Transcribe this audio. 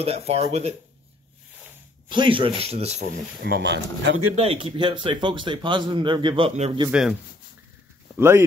That far with it. Please register this for me in my mind. Have a good day. Keep your head up, stay focused, stay positive, never give up, never give in. Later.